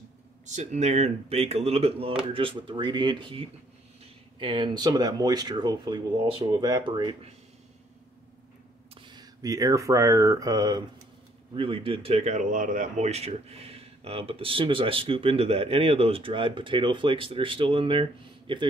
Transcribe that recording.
sit in there and bake a little bit longer just with the radiant heat. And some of that moisture hopefully will also evaporate. The air fryer really did take out a lot of that moisture. But as soon as I scoop into that, any of those dried potato flakes that are still in there, if they